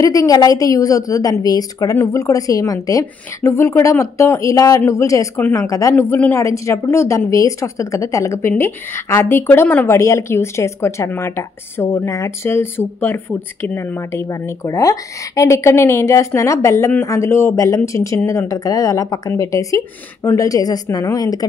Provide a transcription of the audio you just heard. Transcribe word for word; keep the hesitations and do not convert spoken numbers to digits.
Everything ఎలా అయితే use అవుతుందో దాని వేస్ట్ కూడా, నువ్వులు కూడా సేమ్ అంతే. నువ్వులు కూడా మొత్తం ఇలా నువ్వులు చేసుకుంటున్నాం కదా, నువ్వులు నూనె ఆడించేటప్పుడు దాని వేస్ట్ వస్తుంది కదా తెలగపిండి, అది కూడా మనం వడియాలకి యూజ్ చేసుకోవచ్చు అనమాట. So natural super foods కింద అనమాట ఇవన్నీ కూడా. అండ్ ఇక్కడ నేను ఏం చేస్తున్నాను, బెల్లం, అందులో బెల్లం చిన్న చిన్నది ఉంటుంది కదా, అది అలా పక్కన పెట్టేసి ఉండలు చేసేస్తున్నాను. ఎందుకంటే